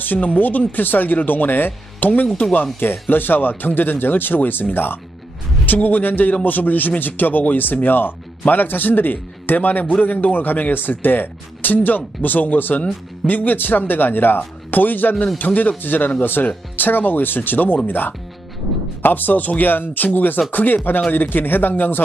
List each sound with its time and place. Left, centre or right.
0.0 s speech: left
5.7 s speech: left
10.4 s speech: left